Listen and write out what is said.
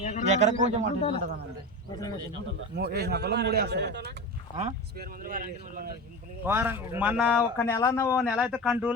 ఎకరకు కొంచెం అటు ఇటు ఉంటుంది అన్న. వేసినప్పుడు మూడు వేస్తాం. వారం మొన్న ఒక నెల, ఓ నెల అయితే కంట్రోల్.